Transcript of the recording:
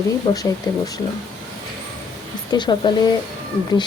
বসাইতে বসলাম। আজকে সকালে বৃষ্টি।